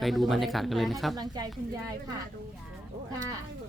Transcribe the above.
ไปดูบรรยากาศกันเลยนะครับ กำลังใจคุณยายค่ะ ค่ะ